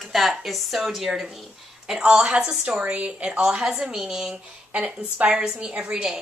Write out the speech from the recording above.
That is so dear to me. It all has a story, it all has a meaning, and it inspires me every day.